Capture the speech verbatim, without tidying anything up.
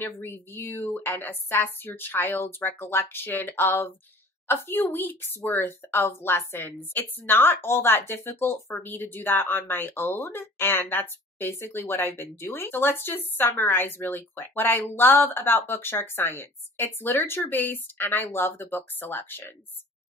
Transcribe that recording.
Of review and assess your child's recollection of a few weeks worth of lessons. It's not all that difficult for me to do that on my own, and that's basically what I've been doing. So let's just summarize really quick. What I love about BookShark Science, it's literature based and I love the book selections.